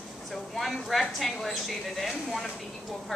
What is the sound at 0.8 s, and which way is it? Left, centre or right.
Speech, centre.